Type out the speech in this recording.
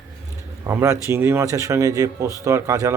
আমরা চিংড়ি মাছের সঙ্গে যে পোস্ত আর কাঁচা।